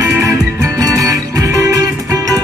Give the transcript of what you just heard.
(no speech)